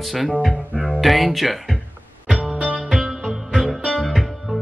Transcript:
Danger.